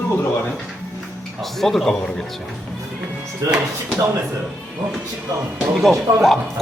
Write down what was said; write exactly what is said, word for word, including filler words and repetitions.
끌고 들어가네. 쏟을까봐 그러겠지. 제가 십 다운 했어요. 어? 십 다운. 이거 꽉.